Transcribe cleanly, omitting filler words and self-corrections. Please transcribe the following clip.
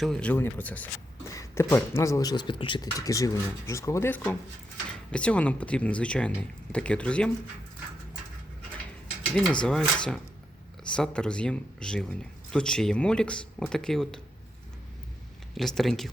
Живлення процесора. Тепер у нас залишилось підключити тільки живлення жорсткого диску. Для цього нам потрібен звичайний такий от роз'єм. Він називається SATA роз'єм живлення. Тут ще є Molex, отакий от для стареньких.